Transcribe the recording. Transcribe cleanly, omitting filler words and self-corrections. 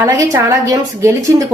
అలాగే చాలా గేమ్స్ గెలిచింది.